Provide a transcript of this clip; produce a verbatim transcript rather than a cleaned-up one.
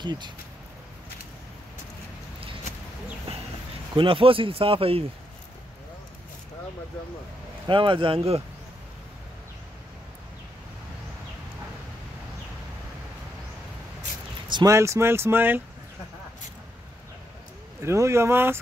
Kitu. Kuna fossils hapa hivi. Kama jamaa. Kama jango. Smile, smile, smile. Remove your mask.